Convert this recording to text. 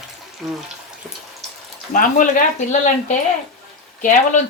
మామూలుగా పిల్లలంటే కేవలం.